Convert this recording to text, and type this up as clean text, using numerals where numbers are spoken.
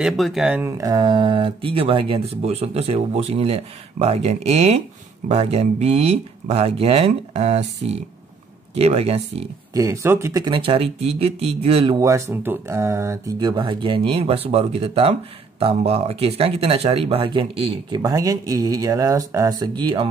Labelkan tiga bahagian tersebut. Contoh saya bubuh sini bahagian A, bahagian B, bahagian C. Okey, bahagian C. Okey, so kita kena cari tiga-tiga luas untuk tiga bahagian ni. Lepas tu baru kita tambah. Okey, sekarang kita nak cari bahagian A. Okey, bahagian A ialah segi